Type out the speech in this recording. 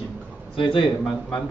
所以这也蛮。